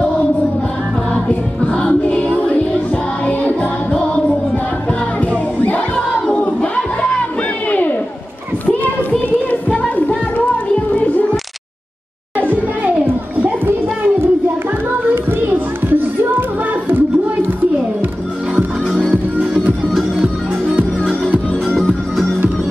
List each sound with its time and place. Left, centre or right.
1.1 s music: left
5.6 s choir: left
6.3 s crowd: left
9.5 s music: left
12.4 s children playing: right
15.4 s music: right
21.7 s music: centre